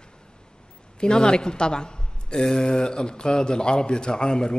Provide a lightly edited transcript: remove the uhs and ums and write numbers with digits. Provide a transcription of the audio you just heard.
في نظركم طبعا. القادة العرب يتعاملون.